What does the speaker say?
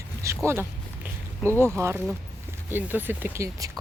Шкода, було гарно і досить таки цікаво.